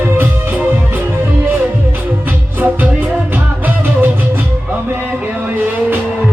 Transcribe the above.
ક્ષત્રિય ઠાકોરો અમે કહેવાય.